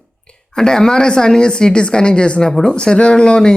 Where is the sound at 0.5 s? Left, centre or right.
Centre.